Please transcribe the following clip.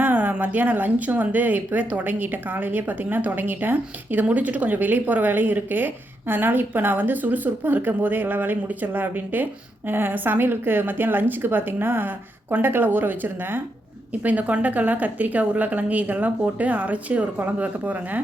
மத்தியானம் லஞ்சும் வந்து இப்போவே தொடங்கிட்டேன். காலையிலேயே பார்த்திங்கன்னா தொடங்கிட்டேன். இதை முடிச்சுட்டு கொஞ்சம் வெளியே போகிற வேலையும் இருக்குது. அதனால் இப்போ நான் வந்து சுறுசுறுப்பாக இருக்கும் போதே எல்லா வேலையும் முடிச்சிடலாம் அப்படின்ட்டு சமையலுக்கு மத்தியானம் லஞ்சுக்கு பார்த்திங்கன்னா கொண்டக்கடலை ஊற வச்சுருந்தேன். இப்போ இந்த கொண்டக்கடலை, கத்திரிக்காய், உருளைக்கிழங்கு இதெல்லாம் போட்டு அரைச்சி ஒரு குழம்பு வைக்க போகிறேங்க.